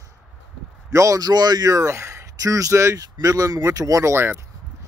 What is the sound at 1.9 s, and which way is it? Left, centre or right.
Speech, right.